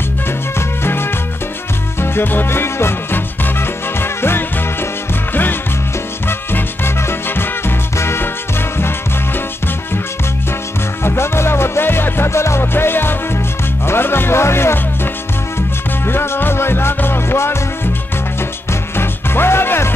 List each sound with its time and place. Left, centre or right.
0.6 s music: left
11.1 s music: left
13.8 s speech: left
16.1 s music: left
18.7 s music: left